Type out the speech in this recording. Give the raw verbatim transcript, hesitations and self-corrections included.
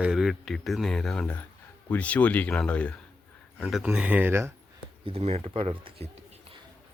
കയറ് കെട്ടിയിട്ട് നേരെ കണ്ട കുരിശ് പോലെ ഇരിക്കണുണ്ടോ ഇത്? എന്നിട്ട് നേരെ ഇതുമേട്ട് പടർത്തി കയറ്റി.